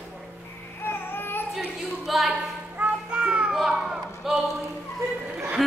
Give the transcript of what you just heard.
Do you like guacamole?